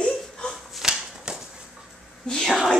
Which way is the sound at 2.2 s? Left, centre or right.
Centre.